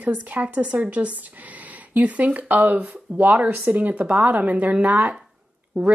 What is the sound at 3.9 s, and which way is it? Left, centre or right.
A woman's voice, right.